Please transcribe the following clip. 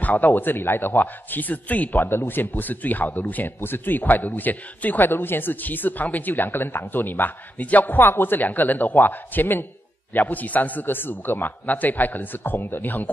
跑到我这里来的话，其实最短的路线不是最好的路线，不是最快的路线。最快的路线是，其实旁边就两个人挡住你嘛，你只要跨过这两个人的话，前面了不起三四个、四五个嘛，那这一排可能是空的，你很。